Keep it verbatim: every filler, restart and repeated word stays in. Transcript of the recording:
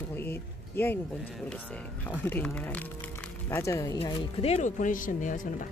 이, 이 아이는 뭔지 모르겠어요. 가운데 있는 아이. 맞아요. 이 아이 그대로 보내주셨네요. 저는 막.